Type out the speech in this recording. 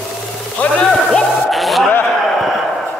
Hadi. Hop.